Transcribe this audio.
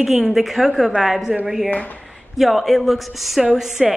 Digging the cocoa vibes over here. Y'all, it looks so sick.